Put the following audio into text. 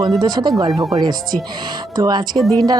বন্ধুদের সাথে গল্প করে এসেছি। তো আজকের দিনটা।